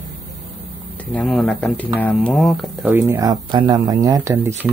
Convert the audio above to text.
Dinamo menggunakan dinamo, gak tahu ini apa namanya. Dan di sini